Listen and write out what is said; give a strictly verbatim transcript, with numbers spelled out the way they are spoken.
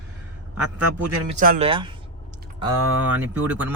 आत्ता पूजन मी चाललोय अं, आणि पिवडी पण.